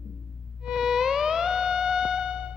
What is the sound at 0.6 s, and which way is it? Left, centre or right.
Theremin, centre.